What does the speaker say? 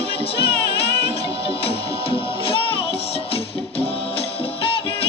Return. 'Cause every